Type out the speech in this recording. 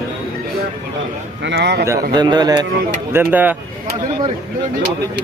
ഇതെന്താ വില? ഇതെന്താ?